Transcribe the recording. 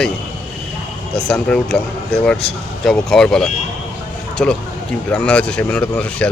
তা স্নান করে উঠলাম, এবার যাবো খাওয়ার পালা। চলো কি রান্না হয়েছে সেই মেনুটা তোমার সাথে শেয়ার।